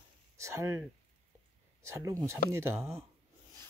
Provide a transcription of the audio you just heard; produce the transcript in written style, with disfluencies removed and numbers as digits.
살놈은 삽니다.